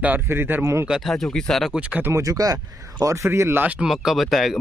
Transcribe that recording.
और फिर इधर मूंग का था जो कि सारा कुछ खत्म हो चुका है। और फिर ये लास्ट मक्का